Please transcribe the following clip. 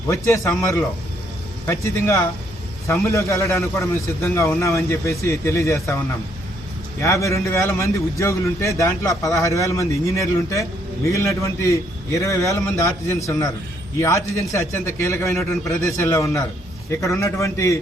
వచ్చే సమ్మర్లో ఖచ్చితంగా సమ్మెలోకి వెళ్ళడానికి కూడా మేము సిద్ధంగా ఉన్నామని చెప్పేసి తెలియజేస్తా ఉన్నాం. 52,000 మంది ఉద్యోగులుంటే దాంట్లో 16,000 మంది ఇంజనీర్లు ఉంటే మిగిలినటువంటి 20,000 మంది ఆర్టిజన్స్ ఉన్నారు. ఈ ఆర్టిజన్స్ అత్యంత కీలకమైనటువంటి ప్రదేశాల్లో ఉన్నారు. ఇక్కడ ఉన్నటువంటి